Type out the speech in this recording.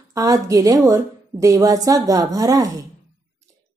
आत गेल्यावर देवाचा गाभारा आहे.